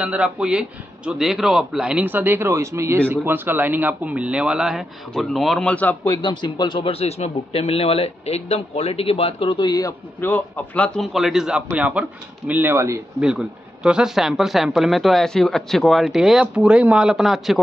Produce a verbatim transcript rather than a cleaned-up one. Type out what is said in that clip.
अंदर आपको ये जो देख रहे हो आप लाइनिंग सा देख रहे हो, इसमें ये सीक्वेंस का लाइनिंग आपको मिलने वाला है। और नॉर्मल सा आपको एकदम सिंपल सोबर से इसमें बुट्टे मिलने वाले। एकदम क्वालिटी की बात करूँ तो ये आपको अफलातून क्वालिटीज आपको यहाँ पर मिलने वाली है। बिल्कुल। तो sir sample sample में तो ऐसी अच्छी क्वालिटी है या पूरा ही माल अपना अच्छी?